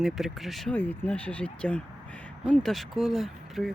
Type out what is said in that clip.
Вони прикрашають наше життя. Вон та школа, про яку